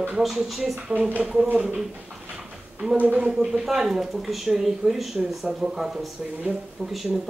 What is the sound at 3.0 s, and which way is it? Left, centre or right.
Speech, right.